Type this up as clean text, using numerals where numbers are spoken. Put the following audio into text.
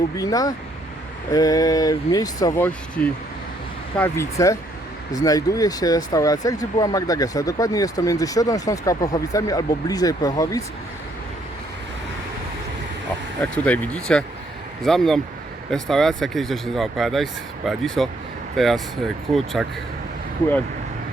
Lubina, w miejscowości Kawice znajduje się restauracja, gdzie była Magda Gessler. Dokładnie jest to między Środą Śląską a Prochowicami albo bliżej Prochowic. O, jak tutaj widzicie, za mną restauracja, kiedyś to się nazywała Paradiso, teraz Kurczak, Kurak.